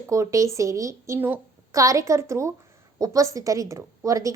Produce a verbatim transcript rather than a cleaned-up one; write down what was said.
ಕೋಟೆ ಸೇರಿ ಇನ್ನು ಕಾರ್ಯಕರ್ತರು ಉಪಸ್ಥಿತರಿದ್ದರು. ವರದಿ.